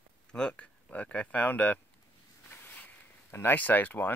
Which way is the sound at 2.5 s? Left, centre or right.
Left.